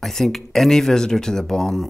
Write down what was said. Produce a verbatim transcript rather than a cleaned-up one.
I think any visitor to the Bawn.